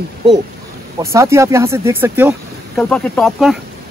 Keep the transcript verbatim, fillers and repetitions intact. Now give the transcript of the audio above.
हो। और साथ ही आप यहाँ से देख सकते हो कल्पा के टॉप का।